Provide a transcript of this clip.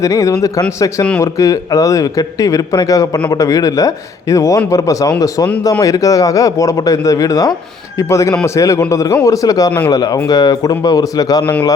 தெரியும், இது வந்து கன்ஸ்ட்ரக்ஷன் ஒர்க்கு, அதாவது கட்டி விற்பனைக்காக பண்ணப்பட்ட வீடு இல்லை. இது ஓன் பர்பஸ், அவங்க சொந்தமாக இருக்கிறதுக்காக போடப்பட்ட இந்த வீடு தான் இப்போதைக்கு நம்ம சேலுக்கு கொண்டு வந்திருக்கோம். ஒரு சில காரணங்களால், அவங்க குடும்ப ஒரு சில காரணங்களால்.